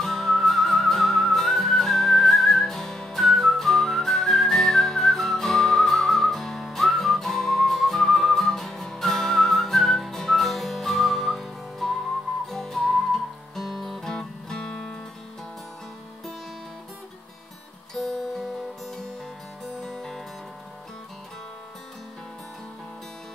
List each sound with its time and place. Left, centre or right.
0.0 s music: centre
17.9 s music: centre
19.6 s music: centre